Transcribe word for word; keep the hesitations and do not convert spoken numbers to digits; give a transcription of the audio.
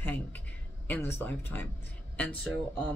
Hank in this lifetime. And so, um,